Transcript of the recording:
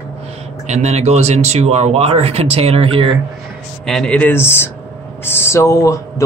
And then it goes into our water container here, and it is so